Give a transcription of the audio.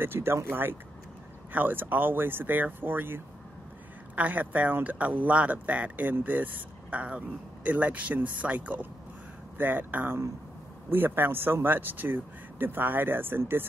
That you don't like, how it's always there for you. I have found a lot of that in this election cycle, that we have found so much to divide us and